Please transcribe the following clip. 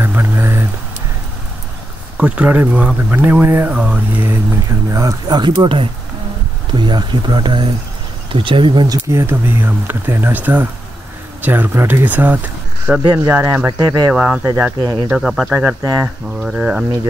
बन रहे हैं, कुछ पराठे वहाँ पे बने हुए हैं और ये मेरे ख्याल में आखिरी पराठा है, तो ये आखिरी पराठा है। तो चाय भी बन चुकी है, तो अभी हम करते हैं नाश्ता चाय और पराठे के साथ। तो अभी हम जा रहे हैं भट्टे पे, वहाँ से जाके ईंटों का पता करते हैं। और अम्मी जो।